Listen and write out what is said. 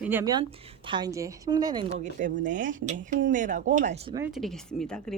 왜냐면 다 이제 흉내낸 거기 때문에 네, 흉내라고 말씀을 드리겠습니다. 그리고.